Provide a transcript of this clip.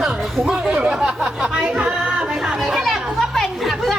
กูมากเลยเหรอ ไปค่ะ ไปค่ะ นี่แหละกูก็เป็นค่ะเพื่อน